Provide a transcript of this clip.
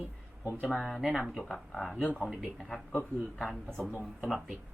ผมจะมาแนะนำเกี่ยวกับเรื่องของเด็กๆนะครับ ก็คือการผสมนมสำหรับเด็ก